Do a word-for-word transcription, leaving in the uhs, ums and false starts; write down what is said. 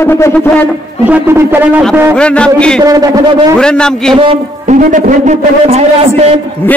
থেকে এসেছেন, কিষান টিভির চ্যানেল আসবে, ঘুরের নাম কি? দেখা যাবে। ঘুরের নাম কি? এবং বিভিন্ন ফেসবুক পেজে ভাইরা আসবেন।